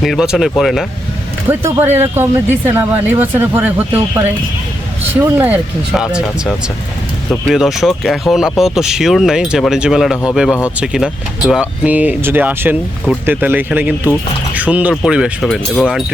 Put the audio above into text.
নির্বাচনের পরে না? হইতেও পারে এরকম দিছে না, বা নির্বাচনের পরে হতেও পারে, শিওর নাই আর কি সব। আচ্ছা আচ্ছা আচ্ছা। তো প্রিয় দর্শক, এখন আপাতত শিওর নাই যে বাণিজ্য মেলাটা হবে বা হচ্ছে কিনা। তবে আপনি যদি আসেন ঘুরতে তাহলে এখানে কিন্তু সুন্দর পরিবেশ পাবেন এবং আন্টি।